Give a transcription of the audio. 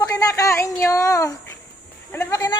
Kinakain nyo? Ano ba kinakain?